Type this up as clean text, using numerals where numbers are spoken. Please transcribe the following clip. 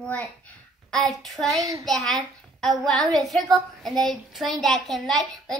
Want a train that has a rounded circle and a train that can light, but